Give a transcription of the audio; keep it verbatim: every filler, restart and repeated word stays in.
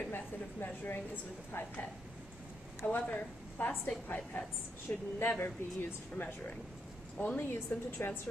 Method of measuring is with a pipette. However, plastic pipettes should never be used for measuring. Only use them to transfer.